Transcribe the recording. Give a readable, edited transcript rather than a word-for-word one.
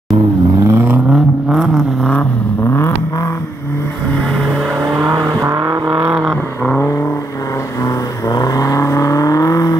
(no speech)